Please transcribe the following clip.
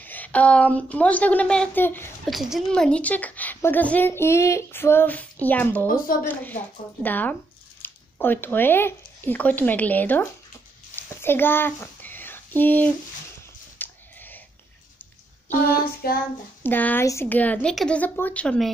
Може да го намерите от един маничък магазин и в Ямбол. Особено да, който. Да, който е и който ме гледа. Сега и Сега, да. Да, и сега нека да започваме.